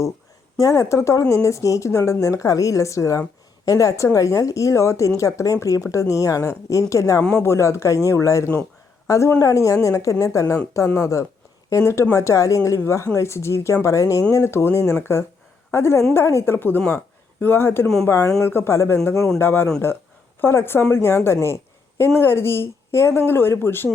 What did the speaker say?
ഞാൻ എത്രത്തോളം നിന്നെ സ്നേഹിക്കുന്നുണ്ടെന്ന് നിനക്കറിയില്ല ശ്രീറാം. എന്റെ അച്ഛൻ കഴിഞ്ഞാൽ ഈ ലോകത്ത് എനിക്ക് അത്രയും പ്രിയപ്പെട്ടത് നീയാണ്. എനിക്ക് എന്റെ അമ്മ പോലും അത് കഴിഞ്ഞേ ഉള്ളായിരുന്നു. അതുകൊണ്ടാണ് ഞാൻ നിനക്കെന്നെ തന്നെ തന്നത്. എന്നിട്ട് മറ്റാരെങ്കിലും വിവാഹം കഴിച്ച് ജീവിക്കാൻ പറയാൻ എങ്ങനെ തോന്നി നിനക്ക്? അതിലെന്താണ് ഇത്ര പുതുമ? വിവാഹത്തിന് മുമ്പ് ആണുങ്ങൾക്ക് പല ബന്ധങ്ങളും ഉണ്ടാവാറുണ്ട്. ഫോർ എക്സാമ്പിൾ ഞാൻ തന്നെ. എന്ന് കരുതി ഏതെങ്കിലും ഒരു പുരുഷൻ